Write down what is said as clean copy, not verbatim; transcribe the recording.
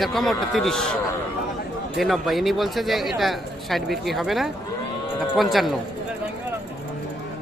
কম, ওটা 30 দিয়ে 90। ইনি বলছে যে এটা 60 বিক্রি হবে না, এটা 55।